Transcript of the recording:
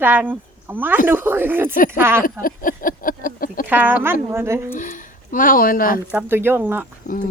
สั่งเอามาดู สิฆ่ามันว่าเด้อ เมาแม่นบ่ อันกับตุยงเนาะ ตุ